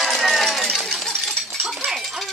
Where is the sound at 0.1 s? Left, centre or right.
Centre.